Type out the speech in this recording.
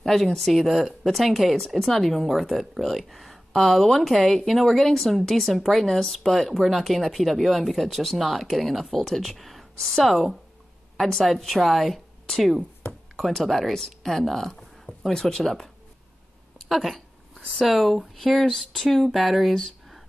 As you can see, the 10K, it's not even worth it, really. The 1K, you know, we're getting some decent brightness, but we're not getting that PWM because it's just not getting enough voltage. So I decided to try two coin cell batteries, and let me switch it up. Okay, so here's two batteries.